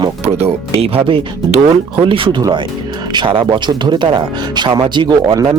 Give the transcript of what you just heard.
চমকপ্রদ। এইভাবে দোল হোলি শুধু নয়, সারা বছর ধরে তারা সামাজিক ও অন্যান্য।